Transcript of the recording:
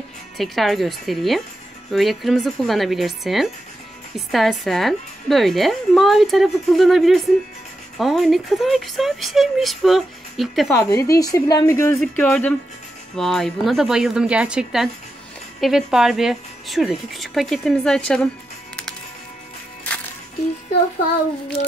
Tekrar göstereyim. Böyle kırmızı kullanabilirsin. İstersen böyle mavi tarafı kullanabilirsin. Aa, ne kadar güzel bir şeymiş bu. İlk defa böyle değişebilen bir gözlük gördüm. Vay, buna da bayıldım gerçekten. Evet Barbie, şuradaki küçük paketimizi açalım. İlk defa.